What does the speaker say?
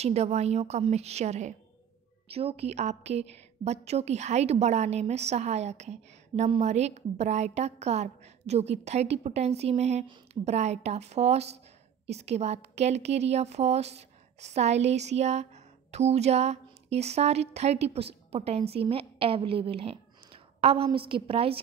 दवाइयों का मिक्सचर है जो कि आपके बच्चों की हाइट बढ़ाने में सहायक हैं। नंबर 1 ब्राइटा कार्ब जो कि 30 पोटेंसी में है, ब्राइटा फॉस, इसके बाद कैलकेरिया फॉस, साइलेसिया, थूजा, ये सारी 30 पोटेंसी में अवेलेबल हैं। अब हम इसके प्राइस।